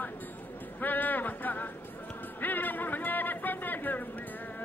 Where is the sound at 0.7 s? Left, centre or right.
Left.